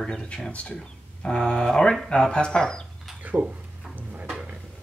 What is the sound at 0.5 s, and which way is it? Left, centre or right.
Speech, left.